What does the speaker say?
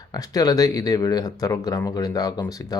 ಅಷ್ಟೇ ಅಲ್ಲದೆ ಇದೇ ವೇಳೆ ಹತ್ತಾರು ಗ್ರಾಮಗಳಿಂದ ಆಗಮಿಸಿದ್ದ.